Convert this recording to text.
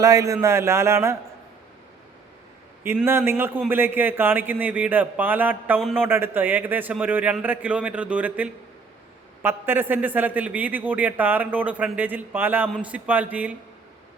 പാലായിൽ നിന്ന് ലാലാണ്. ഇന്ന് നിങ്ങൾക്ക് മുമ്പിലേക്ക് കാണിക്കുന്ന ഈ വീട് പാലാ ടൗണിനോടടുത്ത് ഏകദേശം ഒരു 2.5 കിലോമീറ്റർ ദൂരത്തിൽ 10.5 സെൻറ്റ് സ്ഥലത്തിൽ വീതി കൂടിയ ടാറിൻ റോഡ് ഫ്രണ്ടേജിൽ പാലാ മുനിസിപ്പാലിറ്റിയിൽ.